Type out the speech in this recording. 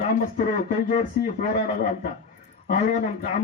ಗ್ರಾಮಸ್ಥರು ಕೈ ಜೋಡಿಸಿ ಹೋರಾಡೋದು ಅಂತ. ಆದ್ರೆ ನಮ್ಮ ಗ್ರಾಮ.